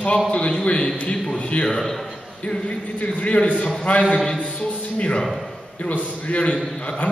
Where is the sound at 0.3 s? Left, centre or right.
Left.